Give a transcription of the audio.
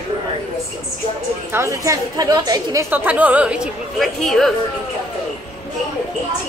Thov thaij duab, ib chim nej tau thaij duab, ib chim peb thib.